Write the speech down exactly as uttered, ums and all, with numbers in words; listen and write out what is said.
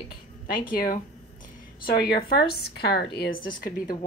Thank you. So your first card is, this could be the